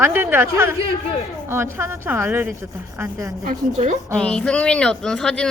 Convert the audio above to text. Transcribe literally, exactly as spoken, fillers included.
안 된다. 찬, 어, 찬우참 알레르기다. 안 돼, 안 돼. 아, 진짜요? 어. 이승민이 어떤 사진.